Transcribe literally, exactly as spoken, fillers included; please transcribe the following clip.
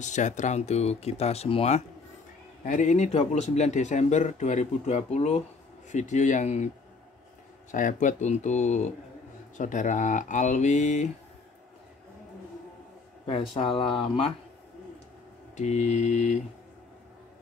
Sejahtera untuk kita semua. Hari ini dua puluh sembilan Desember dua ribu dua puluh, video yang saya buat untuk saudara Alwi Basalamah di